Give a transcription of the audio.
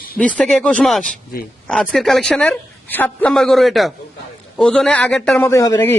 20 থেকে 21 মাস। জি। আজকের কালেকশনের 7 নাম্বার গরু এটা। ওজনে আগেরটার মতোই হবে নাকি?